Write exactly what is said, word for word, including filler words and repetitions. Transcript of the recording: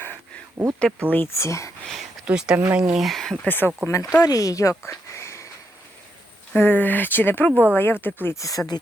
У теплиці. Хтось там мені писав коментарі, як, е, чи не пробувала я в теплиці садити.